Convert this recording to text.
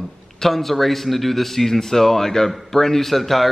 Tons of racing to do this season still. I got a brand new set of tires.